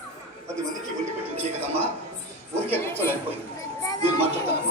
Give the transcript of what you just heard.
10 మందికి వండి పెట్టించే కదమ్మా, ఊరికే కూర్చోలేకపోయింది. నేను మాట్లాడతానమ్మా.